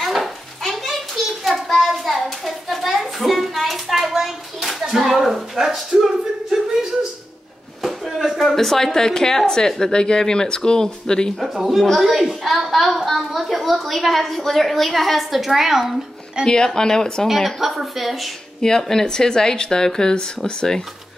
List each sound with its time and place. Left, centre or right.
0.0 s a sound: centre
8.5 s speech: centre
11.3 s a woman's voice: centre
16.4 s speech: centre
17.6 s a woman's voice: centre
18.6 s speech: centre